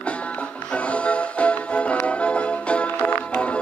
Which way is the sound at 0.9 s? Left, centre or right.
Left.